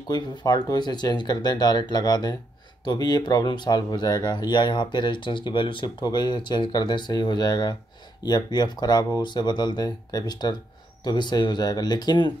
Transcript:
कोई भी फॉल्ट हो इसे चेंज कर दें, डायरेक्ट लगा दें तो भी ये प्रॉब्लम सॉल्व हो जाएगा। या यहाँ पे रेजिस्टेंस की वैल्यू शिफ्ट हो गई है, चेंज कर दें, सही हो जाएगा। या पीएफ ख़राब हो उसे बदल दें कैपेसिटर तो भी सही हो जाएगा। लेकिन